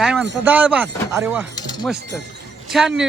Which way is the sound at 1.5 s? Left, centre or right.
Centre.